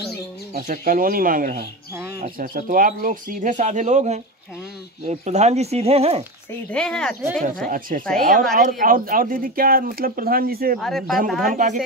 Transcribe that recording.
अच्छा, कॉलोनी मांग रहा है। हाँ। अच्छा, तो आप लोग सीधे साधे लोग हैं? हाँ। प्रधान जी सीधे हैं? सीधे हैं, अच्छे हैं। अच्छा। और दीदी क्या मतलब प्रधान जी से धमका के?